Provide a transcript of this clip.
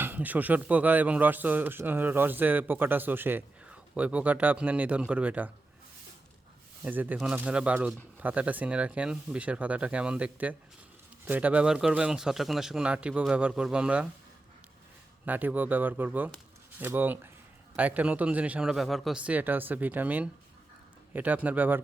শোষক পোকা এবং রস রস যে পোকাটা শোষে ওই পোকাটা আপনার নিধন করবে এটা। এই যে দেখুন আপনারা বারুদ ফাতাটা চিনে রাখেন, বিষের ফাতাটা কেমন দেখতে। তো এটা ব্যবহার করবো এবং ছত্রাকনাশক নাটিভও ব্যবহার করব আমরা, নাটিভও ব্যবহার করব। এবং আরেকটা নতুন জিনিস আমরা ব্যবহার করছি, এটা হচ্ছে ভিটামিন। এটা আপনার ব্যবহার।